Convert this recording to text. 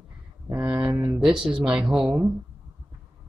And this is my home.